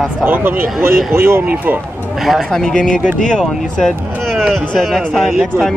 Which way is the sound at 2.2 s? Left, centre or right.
Centre.